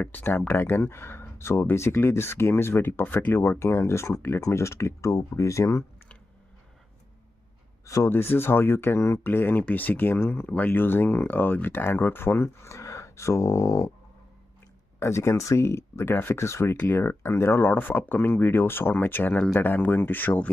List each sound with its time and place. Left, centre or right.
0.0 s speech: left
3.3 s speech: left
7.8 s speech: left
8.1 s speech: left
15.0 s speech: left
16.7 s speech: left
17.0 s speech: left
19.3 s speech: centre
19.6 s speech: left